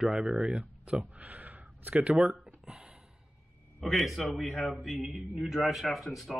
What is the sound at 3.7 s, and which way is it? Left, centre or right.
Speech, centre.